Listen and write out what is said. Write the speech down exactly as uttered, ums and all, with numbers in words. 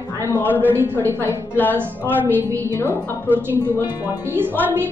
I'm already thirty-five plus, or maybe you know approaching toward forties, or maybe.